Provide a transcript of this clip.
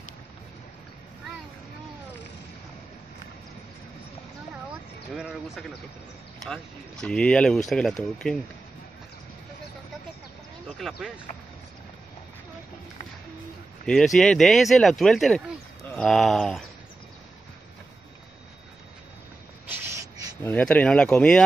Ay, no. Si no la otra. Yo que no le gusta que la toquen. Ah, sí. Sí, ya le gusta que la toquen. Pues de tanto que está comiendo. Tóquela pues. No, es que está comiendo. Sí, sí, déjesela, suéltele. Ah. Bueno, ya terminó la comida.